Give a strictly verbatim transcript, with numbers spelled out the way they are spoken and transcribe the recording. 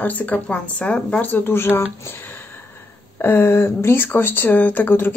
Arcykapłance. Bardzo duża bliskość tego drugiego.